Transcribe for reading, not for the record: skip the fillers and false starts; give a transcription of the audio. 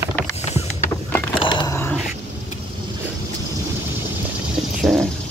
Take a picture.